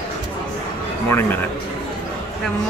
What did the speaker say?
Morning Minute. The